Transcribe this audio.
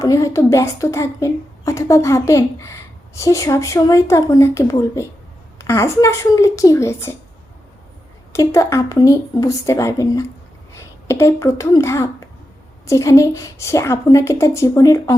আপনি হয়তো ব্যস্ত থাকবেন অথবা ভাববেন সে সব সময় তো আপনাকে বলবে, আজ না শুনলে কি হয়েছে। কিন্তু আপনি বুঝতে পারবেন না, এটাই প্রথম ধাপ যেখানে সে আপনাকে তার জীবনের।